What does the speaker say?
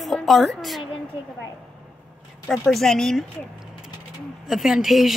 Art representing the Fantasia.